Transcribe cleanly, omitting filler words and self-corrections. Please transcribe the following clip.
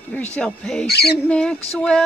You're so patient, Maxwell.